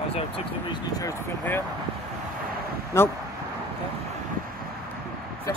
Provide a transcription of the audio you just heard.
Is there a particular reason you chose to film here? Nope. No?